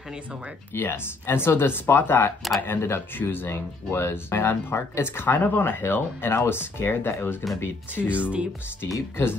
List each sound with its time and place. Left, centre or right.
0.7 s speech: left
5.3 s speech: left
6.2 s speech: left
8.1 s speech: right